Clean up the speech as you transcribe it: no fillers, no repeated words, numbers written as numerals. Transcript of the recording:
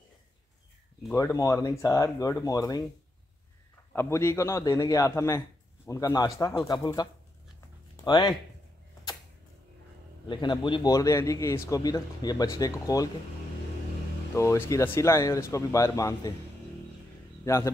Good morning sir, good morning. अब्बू जी को ना देने गया था मैं उनका नाश्ता हल्का फुल्का। ओए, लेकिन अब्बू जी बोल रहे हैं जी कि इसको भी ना, ये बछड़े को खोल के तो इसकी रस्सी लाएँ और इसको भी बाहर बांधते हैं जहाँ से।